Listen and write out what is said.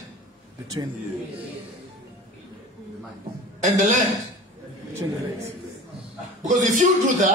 Between and the land. Between the legs. Because if you do that,